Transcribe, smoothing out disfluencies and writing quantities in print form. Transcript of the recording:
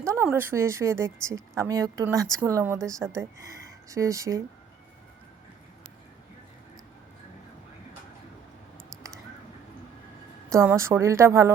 আমরা শুয়ে শুয়ে দেখছি, আমিও একটু নাচ করলাম ওদের সাথে শুয়ে শুয়ে। তো আমার শরীরটা ভালো।